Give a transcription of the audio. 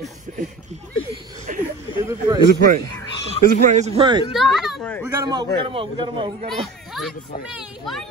It's a prank. It's a prank. It's a prank. It's a prank. We got him off. We got him off. We got him off. We got him off. Touch me.